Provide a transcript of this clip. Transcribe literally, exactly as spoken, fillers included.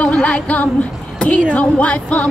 Don't like 'em. He don't wife 'em.